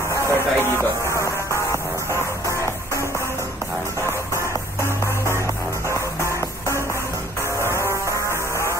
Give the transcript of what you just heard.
Start tayo dito.